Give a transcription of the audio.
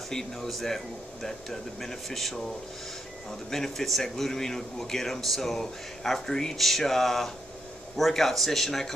Athlete knows that the benefits that glutamine will get them. So after each workout session, I come